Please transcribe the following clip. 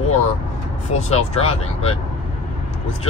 Or full self-driving, but with just